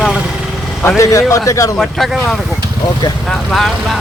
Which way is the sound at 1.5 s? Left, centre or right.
Left.